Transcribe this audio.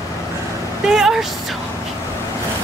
They are so cute.